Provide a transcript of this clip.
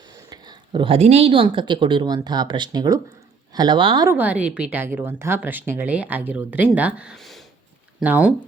ಅವರು 15 ಅಂಕಕ್ಕೆ ಕೊಡಿರುವಂತಹ ಪ್ರಶ್ನೆಗಳು ಹಲವಾರು ಬಾರಿ ರಿಪೀಟ್ ಆಗಿರುವಂತಹ ಪ್ರಶ್ನೆಗಳೇ ಆಗಿರುವುದರಿಂದ ನಾವು.